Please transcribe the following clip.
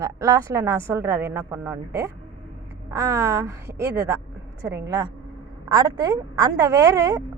லாஸ்ட்டில் நான் சொல்கிறேன் அது என்ன பண்ணோன்ட்டு. இதுதான் சரிங்களா. அடுத்து அந்த வேர்.